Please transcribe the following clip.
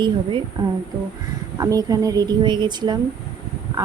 হবে। তো আমি এখানে রেডি হয়ে গেছিলাম।